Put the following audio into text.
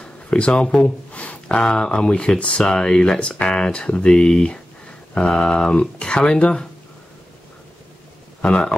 for example, and we could say let's add the calendar, and that